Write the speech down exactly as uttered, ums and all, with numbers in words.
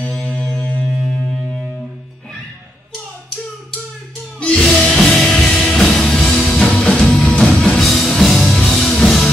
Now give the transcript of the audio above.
One, two, three, four. Yeah!